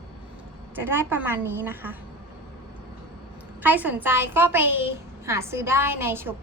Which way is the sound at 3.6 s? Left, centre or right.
Centre.